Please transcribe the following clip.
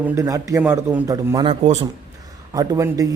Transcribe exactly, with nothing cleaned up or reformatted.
ఉండి నాట్యమాడుతూ ఉంటాడు మన కోసం. అటువంటి.